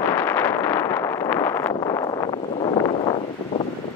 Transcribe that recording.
(no speech)